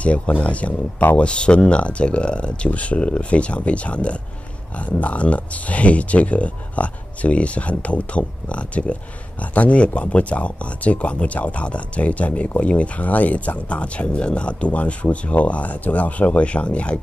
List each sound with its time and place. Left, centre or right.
0.4 s speech: left
13.7 s speech: left